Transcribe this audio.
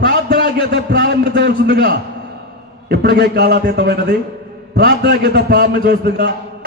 ప్రార్థనా గీతం ప్రారంభించవలసిందిగా, ఇప్పటికే కాలాతీతమైనది, ప్రార్థనా గీతం ప్రారంభించవలసిందిగా.